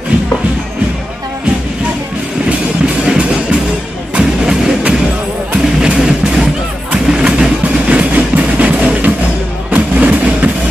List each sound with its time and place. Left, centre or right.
3.1 s music: centre
6.9 s crowd: centre
7.6 s music: right